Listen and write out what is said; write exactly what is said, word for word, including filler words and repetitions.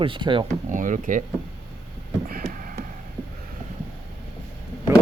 시켜요. 어, 이렇게.